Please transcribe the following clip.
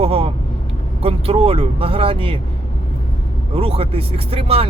Контролю, на грані рухатись екстремально.